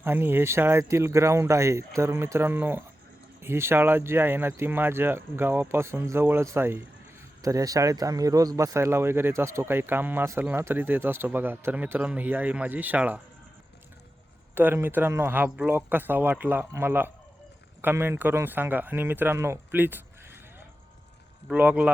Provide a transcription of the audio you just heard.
आणि हे शाळेतील ग्राउंड आहे. तर मित्रांनो, ही शाळा जी आहे ना, ती माझ्या गावापासून जवळच आहे. तर या शाळेत आम्ही रोज बसायला वगैरे येत असतो. काही काम असेल ना तर इथे येत असतो बघा. तर मित्रांनो, ही आहे माझी शाळा. तर मित्रांनो, हा ब्लॉग कसा वाटला मला कमेंट करून सांगा आणि मित्रांनो, प्लीज ब्लॉगला.